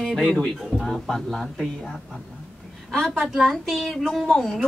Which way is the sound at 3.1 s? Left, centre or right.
Centre.